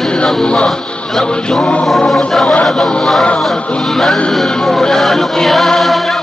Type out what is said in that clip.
الله نرجو ثواب الله ثم المنى لقيا.